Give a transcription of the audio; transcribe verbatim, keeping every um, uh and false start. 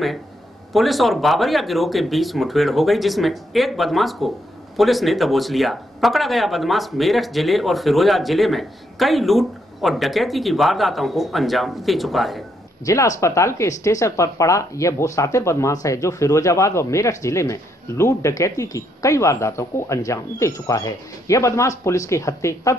में पुलिस और बाबरिया गिरोह के बीच मुठभेड़ हो गई, जिसमें एक बदमाश को पुलिस ने दबोच लिया। पकड़ा गया बदमाश मेरठ जिले और फिरोजा जिले में कई लूट और डकैती की वारदातों को अंजाम दे चुका है। जिला अस्पताल के स्टेशन पर पड़ा यह वो शातिर बदमाश है जो फिरोजाबाद और मेरठ जिले में लूट डकैती की कई वारदातों को अंजाम दे चुका है। यह बदमाश पुलिस के हत्थे तब।